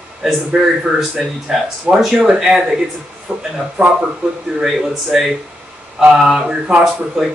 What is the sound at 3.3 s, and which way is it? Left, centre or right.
Speech, right.